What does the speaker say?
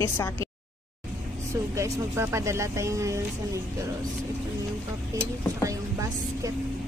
Sa akin. So guys, magpapadala tayo ngayon sa Negros. Ito yung papel, tsaka yung basket.